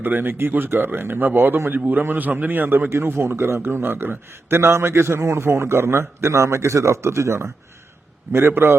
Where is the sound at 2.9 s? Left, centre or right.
Right.